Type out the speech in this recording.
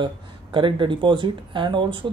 correct the deposit, and also